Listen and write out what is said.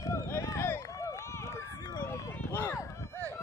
Hey, hey, number 0 with the block.